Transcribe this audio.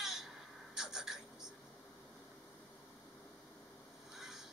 戦いの。